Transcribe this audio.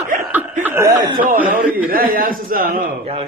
Ey, çona bir giräý, ýagşy jano.